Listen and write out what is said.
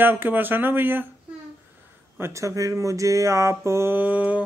आपके पास है ना भैया? हाँ। अच्छा, फिर मुझे आप।